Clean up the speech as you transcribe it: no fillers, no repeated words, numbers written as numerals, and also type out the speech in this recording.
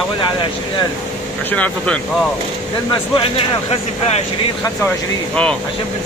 حوالي على 20000. 20000 طن. ده المسموح ان إحنا نخزن فيها 20 25. عشان.